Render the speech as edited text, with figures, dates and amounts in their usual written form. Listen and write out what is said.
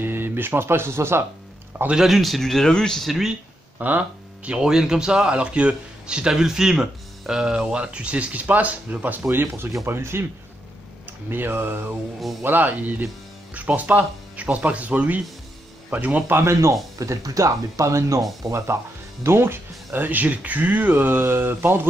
Mais je pense pas que ce soit ça. Alors déjà d'une, c'est du déjà vu si c'est lui, hein, qui revienne comme ça, alors que si t'as vu le film, voilà, tu sais ce qui se passe. Je vais pas spoiler pour ceux qui n'ont pas vu le film. Mais voilà, il est, je pense pas que ce soit lui. Enfin, du moins pas maintenant, peut-être plus tard, mais pas maintenant pour ma part. Donc, j'ai le cul pas entre